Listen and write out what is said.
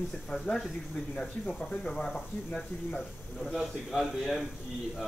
Cette phase-là, j'ai dit que je voulais du natif, donc en fait, je vais avoir la partie native image. Donc là, c'est GraalVM qui